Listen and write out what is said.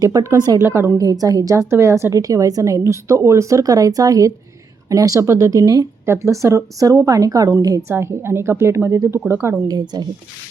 ते पटकन साईडला काढून घ्यायचं आहे. जास्त वेळासाठी ठेवायचं नाही, नुसतं ओलसर करायचं आहे आणि अशा पद्धतीने त्यातलं सर्व पाणी काढून घ्यायचं आहे आणि एका प्लेटमध्ये ते तुकडं काढून घ्यायचं आहे.